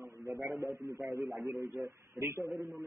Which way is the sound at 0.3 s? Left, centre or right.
Right.